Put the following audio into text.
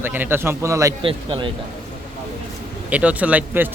দেখেন, এটা সম্পূর্ণ light paste colour, এটা হচ্ছে লাইট পেস্ট।